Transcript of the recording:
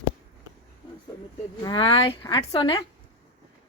800 metre. હા, 800 ને.